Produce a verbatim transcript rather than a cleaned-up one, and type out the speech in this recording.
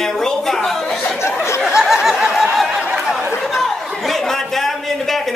Robot. With my diamond in the back. And